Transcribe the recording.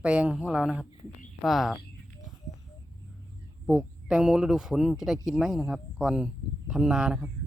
แปลงของเรานะครับ ว่า ปลูกแตงโมฤดูฝนจะได้กินไหมนะครับ ก่อนทำนานะครับ